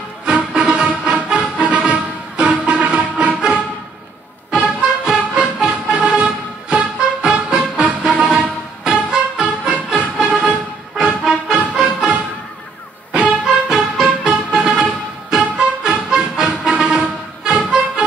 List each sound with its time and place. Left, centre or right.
0.2 s music: right
4.7 s music: centre
11.2 s music: centre